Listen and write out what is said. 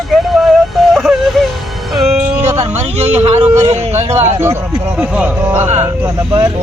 ઈ તો તાર મરી ગયો, ઈ હારું કર્યું, કરડવા આવ્યો તો. તો નબર.